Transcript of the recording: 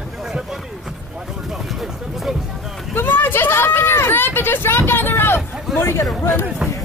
Come on, just open your grip and just drop down the rope. More, you gotta run.